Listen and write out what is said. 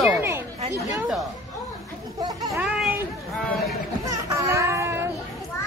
Your name? Ito. Bye. Hello.